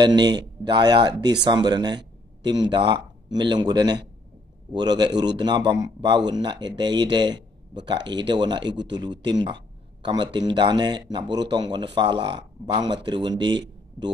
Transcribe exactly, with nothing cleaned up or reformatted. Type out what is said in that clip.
Ne daya Décembre ne tem da milingudene woroga erudna bam ba wonna ede yide bika ide wana egutolu tem kama tem dane na buru tongo ne fala ba matri wonde.